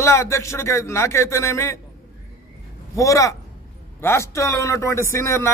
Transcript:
జిల్లా అధ్యక్షుడికి నాకైతేనేమి, పూరా రాష్ట్రంలో ఉన్నటువంటి సీనియర్.